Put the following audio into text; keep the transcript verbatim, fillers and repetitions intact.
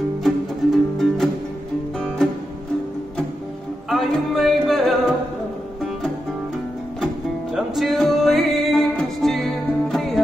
Are you Mabel? Don't you leave to the